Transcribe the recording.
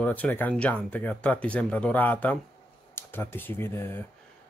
Colorazione cangiante che a tratti sembra dorata, a tratti si vede.